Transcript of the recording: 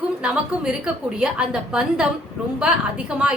நமக்கும் இருக்கக்கூடிய அந்த பந்தம் ரொம்ப அதிகமா.